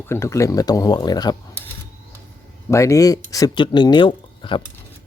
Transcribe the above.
ขึ้นทุกเล่มไม่ต้องห่วงเลยนะครับ ใบนี้ 10.1 นิ้วนะครับ